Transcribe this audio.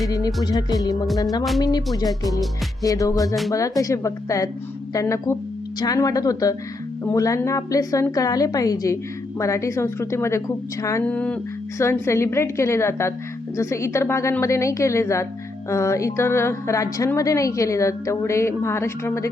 दीदींनी पूजा केली, मग नंदा मामींनी पूजा केली. हे दोघंजण बघा कसे बघतायत, त्यांना खूप छान वाटत होतं. मुलांना आपले सण कळाले पाहिजे. मराठी संस्कृतीमध्ये खूप छान सण सेलिब्रेट केले जातात, जसं इतर भागांमध्ये नाही केले जात, इतर राज्यांमध्ये नाही केले जात, तेवढे महाराष्ट्रामध्ये.